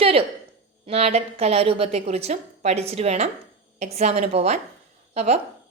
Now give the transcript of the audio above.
മറ്റൊരു നാടൻ കലാരൂപത്തെക്കുറിച്ചും പഠിച്ചിട്ട് വേണം എക്സാമിന് പോവാൻ. അപ്പം.